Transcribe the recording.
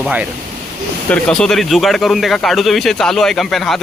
बाहेर. तर कसो तरी जुगाड करून त्याका काढूचो विषय चालू आहे. गंप्यान हात.